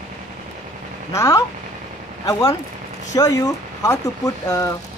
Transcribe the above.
Now I want to show you how to put a